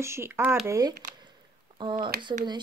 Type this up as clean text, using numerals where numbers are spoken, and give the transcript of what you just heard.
Și are, să vedem.